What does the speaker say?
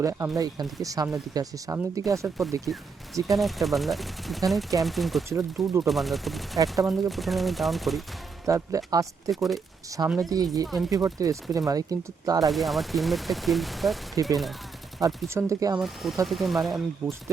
আমরা এখান থেকে সামনের দিকে আসি। সামনের দিকে আসার পর দেখি যেখানে একটা বান্দা এখানে ক্যাম্পিং করছিল, দুটো বান্দা। তো একটা বান্দাকে প্রথমে আমি ডাউন করি, তারপরে আস্তে করে সামনের দিকে গিয়ে MP40-র স্প্রে মারি, কিন্তু তার আগে আমার টিমমেটটা কিলটা খেপে নেয়। আর পিছন থেকে আমার কোথা থেকে মারে আমি বুঝতে